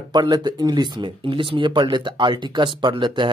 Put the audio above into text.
पढ़ लेते हैं इंग्लिश में ये पढ़ लेते हैं, आर्टिकल्स पढ़ लेते हैं।